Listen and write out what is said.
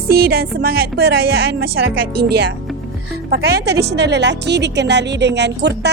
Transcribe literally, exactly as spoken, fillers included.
Dan semangat perayaan masyarakat India. Pakaian tradisional lelaki dikenali dengan kurta.